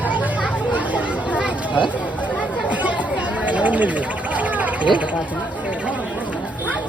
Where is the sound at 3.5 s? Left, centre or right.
Right.